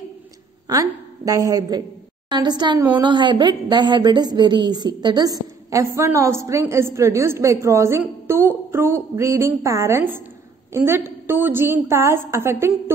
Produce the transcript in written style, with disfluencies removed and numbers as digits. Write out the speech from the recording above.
and dihybrid. Understand monohybrid, dihybrid is very easy. That is, F1 offspring is produced by crossing two true breeding parents, in that two gene pairs affecting